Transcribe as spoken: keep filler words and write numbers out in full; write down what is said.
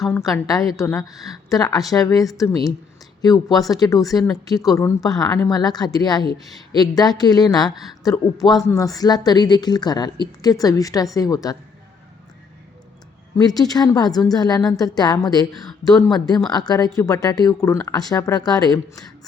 खाऊन कंटाळा येतो ना, तर अशा वेळेस तुम्ही हे उपवासाचे डोसे नक्की करून पहा आणि मला खात्री आहे एकदा केले ना तर उपवास नसला तरी देखील कराल, इतके चविष्ट असे होतात. मिरची छान भाजून झाल्यानंतर त्यामध्ये दोन मध्यम आकाराची बटाटे उकडून अशा प्रकारे.